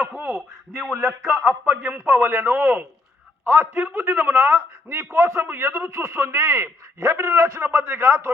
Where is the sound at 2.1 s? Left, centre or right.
Right.